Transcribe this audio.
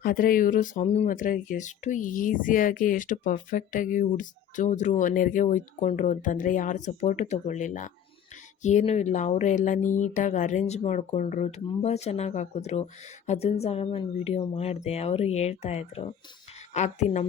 ಆದರೆ ಇವರು ಸ್ವಾಮಿ ಮಾತ್ರ ಎಷ್ಟು ಈಸಿಯಾಗಿ, ಎಷ್ಟು ಪರ್ಫೆಕ್ಟಾಗಿ ಉಡ್ಸೋದ್ರು, ನೆರಿಗೆ ಒಯ್ದುಕೊಂಡ್ರು ಅಂತಂದರೆ ಯಾರ ಸಪೋರ್ಟು ತೊಗೊಳ್ಳಿಲ್ಲ, ಏನೂ ಇಲ್ಲ. ಅವರೇ ಎಲ್ಲ ನೀಟಾಗಿ ಅರೇಂಜ್ ಮಾಡಿಕೊಂಡ್ರು, ತುಂಬ ಚೆನ್ನಾಗಿ ಹಾಕಿದ್ರು. ಅದನ್ನು ಸಹ ನಾನು ವೀಡಿಯೋ ಮಾಡಿದೆ. ಅವರು ಹೇಳ್ತಾಯಿದ್ರು, ಹಾಕ್ತೀನಿ ನಮ್ಮ.